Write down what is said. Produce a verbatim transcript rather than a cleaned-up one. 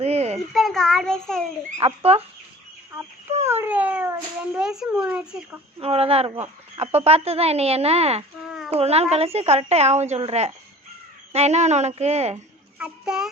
இப்போ எனக்கு ஆறு வயசு ஆகுது. அப்போ? அப்போ ஒரு ஒரு ரெண்டு வயசு மூணு வயசு இருக்கும். அவ்வளோதான் இருக்கும். அப்போ பார்த்து தான் என்ன என்ன ஒரு நாள் கழிச்சு கரெக்டாக ஞாபகம் சொல்கிற. நான் என்ன வேணும் உனக்கு? அத்தை.